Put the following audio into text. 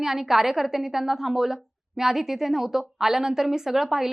आणि कार्यकर्त्यांनी त्यांना थांबवलं. मी आधी तिथे नव्हतो, आल्यानंतर मी सगळं पाहिलं.